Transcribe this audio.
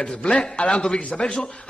Μπλε, αλλά αν το βρήκες απ' έξω,